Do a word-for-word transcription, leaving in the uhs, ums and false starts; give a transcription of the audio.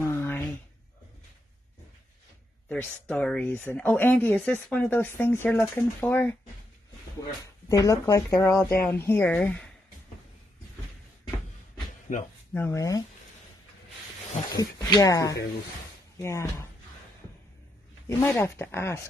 My. Their stories and oh, Andy, is this one of those things you're looking for? Where? They look like they're all down here. No. No way. I keep, yeah. Yeah. You might have to ask.